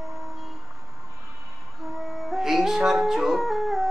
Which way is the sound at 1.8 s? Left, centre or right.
Centre.